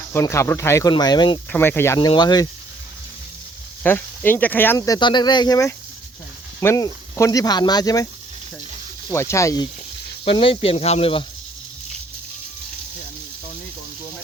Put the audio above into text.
คนขับรถไถคนใหม่แม่งทำไมขยันยังวะเฮ้ย ฮะ เองจะขยันแต่ตอนแรกๆใช่ไหม เหมือนคนที่ผ่านมาใช่ไหม ใช่ ว่าใช่อีก มันไม่เปลี่ยนคำเลยวะ ตอนนี้ก่อนกลัวไม่